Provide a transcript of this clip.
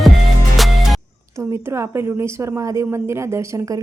તો મિત્રો, આપણે લુણેશ્વર મહાદેવ મંદિરના દર્શન કરી.